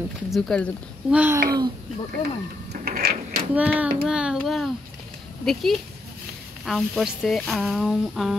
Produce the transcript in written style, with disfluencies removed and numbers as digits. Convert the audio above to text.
জুকার জুকার। Wow wow wow wow, দেখি আম পড়ছে, আম।